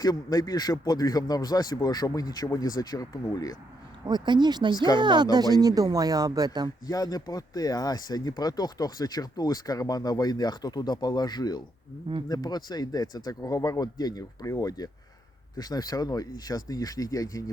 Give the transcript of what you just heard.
Найбільшим подвигом нам засіб було, що ми нічого не зачерпнули. Ой, конечно, С кармана я даже не войны. Думаю об этом. Я не про те, Ася, не про то, хто зачерпнув із кармана війни, а хто туди положив. Не Мгм. Про це йдеться, це круговорот денег в природі. Ти ж все одно зараз нинішні деньги не